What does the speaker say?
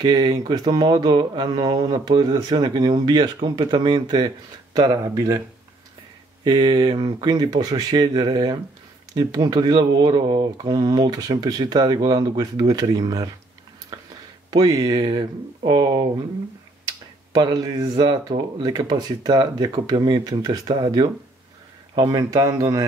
Che in questo modo hanno una polarizzazione, quindi un bias completamente tarabile, e quindi posso scegliere il punto di lavoro con molta semplicità regolando questi due trimmer. Poi ho parallelizzato le capacità di accoppiamento interstadio aumentandone.